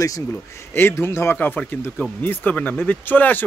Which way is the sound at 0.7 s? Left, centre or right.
Left.